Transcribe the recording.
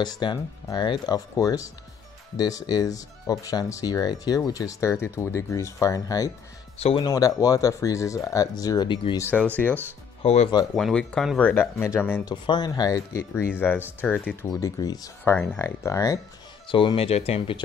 Question, all right, of course, this is option C right here, which is 32 degrees Fahrenheit. So we know that water freezes at 0 degrees Celsius. However, when we convert that measurement to Fahrenheit, it reads as 32 degrees Fahrenheit, all right? So we measure temperature.